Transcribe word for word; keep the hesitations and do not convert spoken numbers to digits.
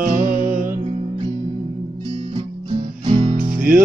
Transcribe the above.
Feel.